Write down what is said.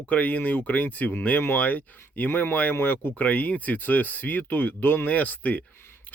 України і українців не мають. І ми маємо, як українці, це світу донести.